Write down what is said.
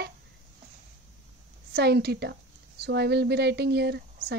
Sin theta. So I will be writing here sin.